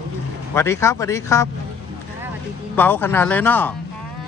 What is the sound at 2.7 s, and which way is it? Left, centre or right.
Speech, centre.